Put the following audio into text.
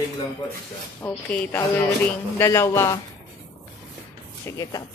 Ring lang po isa. Okay, towel ring. Dalawa. Sige, tapos.